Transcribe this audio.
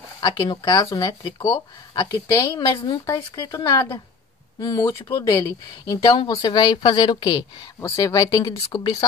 Aqui no caso, né, tricô, aqui tem, mas não tá escrito nada, um múltiplo dele. Então você vai fazer o quê? Você vai ter que descobrir